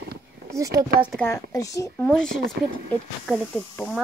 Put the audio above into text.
Защото аз така реших, можеше да спят ето където е по-малко.